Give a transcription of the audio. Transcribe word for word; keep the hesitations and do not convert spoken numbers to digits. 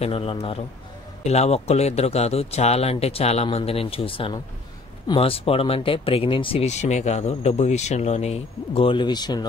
వాళ్ళు ఉన్నారు. ఇలా ఒక్కరు ఇద్దరు కాదు, చాలా అంటే చాలా మంది నేను చూశాను. మోసపోవడం అంటే ప్రెగ్నెన్సీ విషయమే కాదు, డబ్బు విషయంలోని, గోల్డ్ విషయంలో.